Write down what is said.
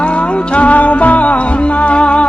วชาวบ้านนา